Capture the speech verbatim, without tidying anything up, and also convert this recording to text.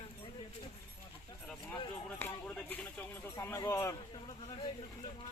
বাঁশের উপরে চং করে দে, পিছনে চং সব সামনে কর।